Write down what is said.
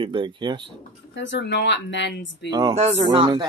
Big, yes. Those are not men's boots. Oh, Those are not